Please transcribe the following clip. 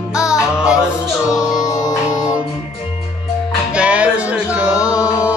Of the storm, there's a